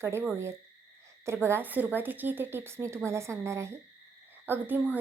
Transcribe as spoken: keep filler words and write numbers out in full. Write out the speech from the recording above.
वळूयात. तर बघा, सुरुवातीची इथे टिप्स मी तुम्हाला सांगणार आहे. अगदी महत्त्वाची.